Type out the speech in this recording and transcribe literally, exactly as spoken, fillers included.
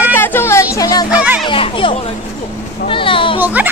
打中了前两个呀！哟，Hello。我。